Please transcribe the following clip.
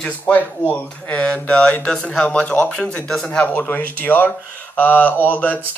Is quite old, and it doesn't have much options. It doesn't have AutoHDR. All that